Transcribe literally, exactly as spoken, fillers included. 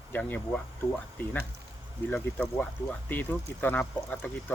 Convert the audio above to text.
Jangan buat tu hati nah. Bila kita buat tu hati tu, kita nampak kata kita.